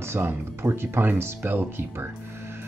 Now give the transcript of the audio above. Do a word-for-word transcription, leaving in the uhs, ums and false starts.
Sung, the Porcupine Spellkeeper.